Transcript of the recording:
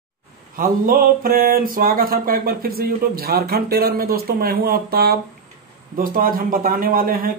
Hello friend, स्वागत है आपका एक बार फिर से यूट्यूब झारखंड टेलर में। दोस्तों मैं हूं आफ्ताब। दोस्तों आज हम बताने वाले हैं।